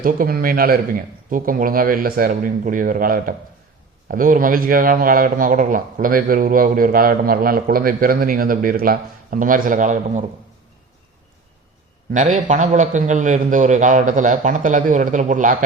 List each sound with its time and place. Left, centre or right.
0.0 s a man's voice: right
12.1 s a man's voice: right